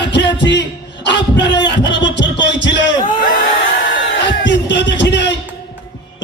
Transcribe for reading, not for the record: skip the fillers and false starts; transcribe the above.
খেয়েছি। আপনারা এই 18 বছর কই ছিলেন? একদিন তো দেখি নাই।